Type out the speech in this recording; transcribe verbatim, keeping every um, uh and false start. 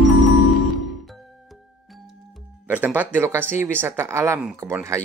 Bertempat di lokasi wisata alam Kebon Hayu.